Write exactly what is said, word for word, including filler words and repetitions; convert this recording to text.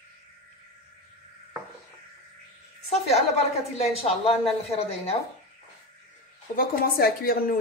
صافي على بركة الله ان شاء الله ان الخير ديناو. On va commencer à cuire nos.